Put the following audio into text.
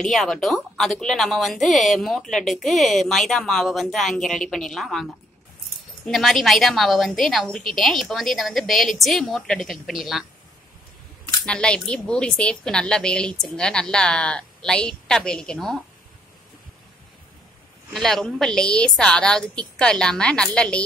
Ready ஆகட்டும். அதுக்குள்ளே நம்ம வந்து மோட் லட்டுக்கு மைதா மாவை வந்து அங்கே ரெடி பண்ணிடலாம். வாங்க, இந்த மாதிரி மைதா மாவை வந்து நான் உருட்டிட்டேன். இப்போ வந்து இதை வந்து பேலிச்சு மோட் லட்டு ரெடி பண்ணிடலாம். நல்லா இப்படி பூரி சேஃப்க்கு நல்லா வேலிச்சுங்க. நல்லா லைட்டாக வேலிக்கணும். நல்லா ரொம்ப லேசாக, அதாவது திக்காக இல்லாமல் நல்லா.